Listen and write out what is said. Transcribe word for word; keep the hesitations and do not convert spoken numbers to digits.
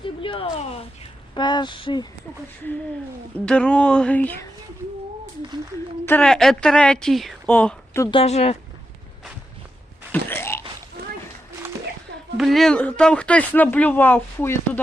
Ты, блядь. Перший, Сука, чмо. Другий, тре, е, третій. О, тут даже. Блін, там хтось наблював. Фу, я туди.